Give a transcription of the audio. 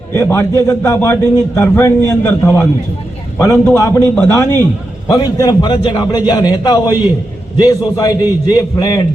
એ ભારતીય જનતા પાર્ટીની તરફેણની અંદર થવાનું છે. પરંતુ આપણી બધાની પવિત્ર ફરજ છે કે આપણે જ્યાં રહેતા હોઈએ, જે સોસાયટી, જે ફ્લેટ.